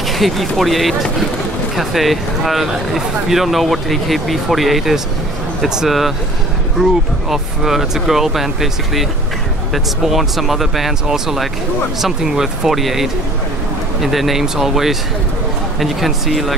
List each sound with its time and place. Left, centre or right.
0.2 s speech: centre
10.0 s speech: centre